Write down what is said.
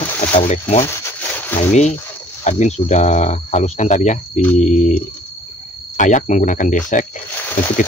Atau lefmol. Nah, ini admin sudah haluskan tadi ya, di ayak menggunakan besek. Tentu kita